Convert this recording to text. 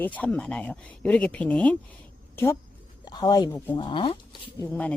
참 많아요. 요렇게 피는 겹 하와이 무궁화 6만원.